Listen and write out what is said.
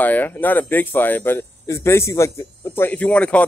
Not a big fire, but it's basically like if you want to call